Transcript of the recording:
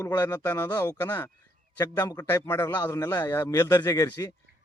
ಅನ್ನೋದು ಅವಕ್ಕನ check dam type ಮಾಡ್ಯಾರಲ್ಲ, ಅದನ್ನೆಲ್ಲ ಮೇಲ್ದರ್ಜೆಗೇರಿಸಿ.